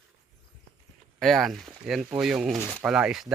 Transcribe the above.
Ayan, yan po yung palaisdaan.